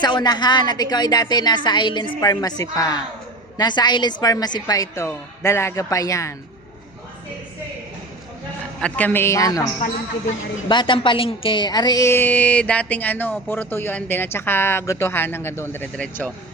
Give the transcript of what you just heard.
Sa unahan at ikaw ay dati nasa Islands Pharmacy pa. Nasa Islands Pharmacy pa ito. Dalaga pa yan. At kami ay ano, Batang palengke din ari. Batang palengke. Ari eh, dating ano, puro tuyuan din at saka gutuhan hanggang doon dire-diretso.